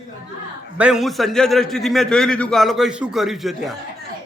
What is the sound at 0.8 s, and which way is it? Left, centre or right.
A man's voice, centre.